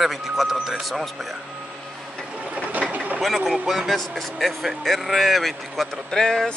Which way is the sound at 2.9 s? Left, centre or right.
Right.